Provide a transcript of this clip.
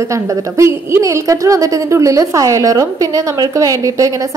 കണ്ടത് കേട്ടോ. അപ്പോൾ ഈ നെയിൽ കട്ടർ വന്നിട്ട് ഇതിന്റെ ഉള്ളിൽ ഫയലറും പിന്നെ നമ്മൾക്ക് വേണ്ടിയിട്ട് ഇങ്ങനെ